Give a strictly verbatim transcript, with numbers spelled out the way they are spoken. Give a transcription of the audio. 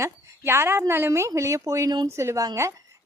யாராக இருந்தாலுமே வெளியே போயிடணும்னு சொல்லுவாங்க.